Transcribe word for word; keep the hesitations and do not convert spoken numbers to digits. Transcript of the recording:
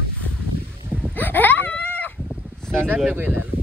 三个。